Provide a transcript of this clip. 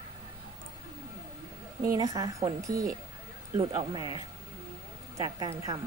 นี่นะคะขนที่ หลุดออกมา จากการทำ